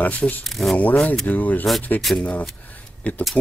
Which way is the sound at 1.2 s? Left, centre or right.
Left.